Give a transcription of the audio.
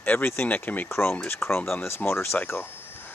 Everything that can be chromed is chromed on this motorcycle.